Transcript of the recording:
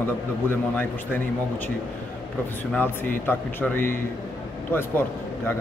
Da budemo najpošteniji mogući profesionalci i takmičari. To je sport. Ja ga